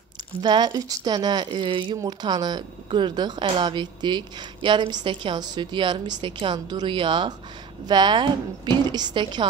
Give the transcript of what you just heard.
Və 3 dənə yumurtanı qırdıq, əlavə etdik. Yarım stəkan süd, yarım stəkan duru yağ və 1 stəkan.